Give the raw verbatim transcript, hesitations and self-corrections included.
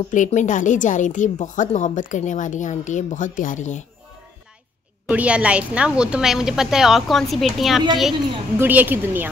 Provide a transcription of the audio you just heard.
Plate में डाले जा रही थी। बहुत मोहब्बत करने वाली आंटी है, बहुत प्यारी हैं। गुड़िया लाइफ ना, वो तो मैं मुझे पता है। और कौन सी बेटी है आपकी? एक गुड़िया की दुनिया।